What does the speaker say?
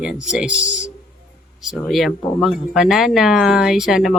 Yan, sis. So, yan po mga kananay. Sana.